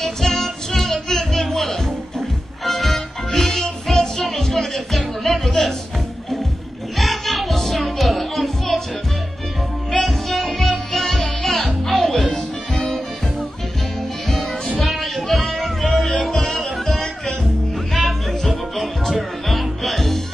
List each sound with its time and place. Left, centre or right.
0.0 s music: centre
7.0 s music: centre
9.8 s music: centre
15.0 s music: centre